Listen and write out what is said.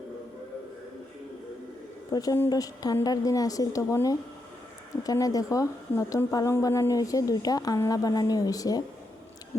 প্রচণ্ড ঠান্ডার দিন আসিল তখন। এখানে দেখো নতুন পালং বানানো হয়েছে, দুইটা আলনা বানানো হয়েছে।